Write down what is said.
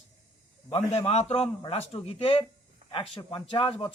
বন্দে মাতরম রাষ্ট্রগীতের 150 বছর।